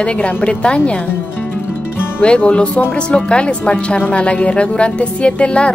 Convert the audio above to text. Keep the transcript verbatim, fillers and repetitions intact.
De Gran Bretaña. Luego, los hombres locales marcharon a la guerra durante siete largos.